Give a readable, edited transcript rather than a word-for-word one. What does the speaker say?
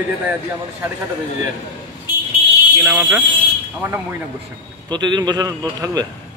তাই আজকে আমাদের 6:30 বেজে যায়। কি নাম আপনার? আমার নাম মৈনাক গোস্বামী। প্রতিদিন বসে থাকবে?